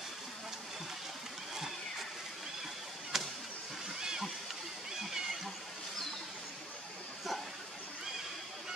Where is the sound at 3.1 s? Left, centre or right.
Centre.